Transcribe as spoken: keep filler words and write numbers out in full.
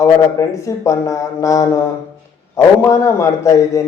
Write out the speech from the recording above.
ಅವರ ಫ್ರೆಂಡ್ಶಿಪ್ಪನ್ನು ನಾನು ಅವಮಾನ ಮಾಡ್ತಾ ಇದ್ದೀನಿ.